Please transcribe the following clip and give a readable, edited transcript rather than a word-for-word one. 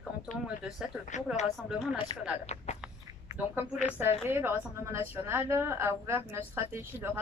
Canton de Sète pour le Rassemblement national. Donc, comme vous le savez, le Rassemblement national a ouvert une stratégie de